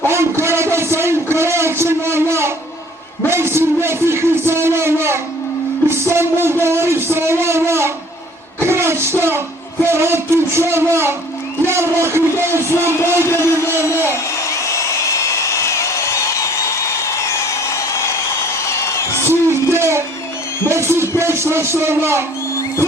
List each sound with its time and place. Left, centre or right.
0.1 s a sound: right
5.9 s speech: right
8.6 s music: right
9.8 s a man's voice: right
13.2 s speech: left
14.1 s a sound: left
18.6 s music: left
19.3 s a sound: right
20.7 s speech: right